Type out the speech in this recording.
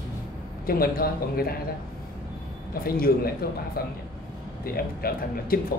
Cho mình thôi, còn người ta sao? Nó phải nhường lại tới 3 phần vậy. Thì em trở thành là chinh phục.